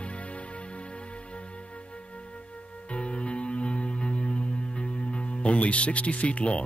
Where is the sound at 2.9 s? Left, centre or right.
Left.